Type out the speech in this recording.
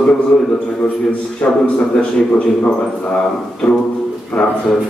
Zobowiązuje do czegoś, więc chciałbym serdecznie podziękować za trud, pracę.